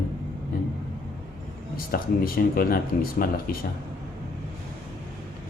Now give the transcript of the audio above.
Yan. Stock ignition coil natin is malaki siya.